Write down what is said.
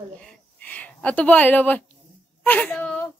Atu boi lo boi. Hello.